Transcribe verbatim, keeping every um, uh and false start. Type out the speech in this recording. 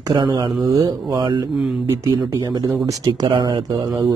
സ്റ്റിക്കറാണ് കാണുന്നത്. വാൾ ഭിത്തിയിൽ ഒട്ടിക്കാൻ പറ്റുന്ന കൂടി സ്റ്റിക്കറാണ് അടുത്തത്. അത്.